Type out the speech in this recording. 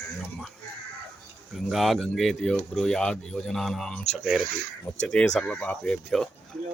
గంగమ్మ. గంగా గంగేతి యో బ్రూయాద్ యోజనానాం శతైరపి ముచ్యతే సర్వపాపేభ్యో.